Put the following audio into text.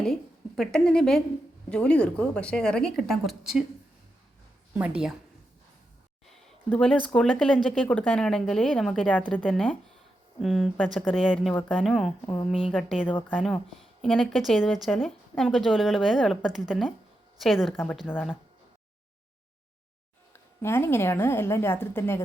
പെട്ടെന്ന് തന്നെ വേഗം ജോലി തീർക്കും, പക്ഷേ ഇറങ്ങി കിട്ടാൻ കുറച്ച് മടിയാണ്. ഇതുപോലെ സ്കൂളിലൊക്കെ ലഞ്ചൊക്കെ കൊടുക്കാനാണെങ്കിൽ നമുക്ക് രാത്രി തന്നെ പച്ചക്കറി അരിഞ്ഞ് വെക്കാനോ മീൻ കട്ട് ചെയ്ത് വെക്കാനോ ഇങ്ങനെയൊക്കെ ചെയ്ത് വെച്ചാൽ നമുക്ക് ജോലികൾ വേഗം എളുപ്പത്തിൽ തന്നെ ചെയ്ത് തീർക്കാൻ പറ്റുന്നതാണ്. ഞാനിങ്ങനെയാണ് എല്ലാം രാത്രി തന്നെ.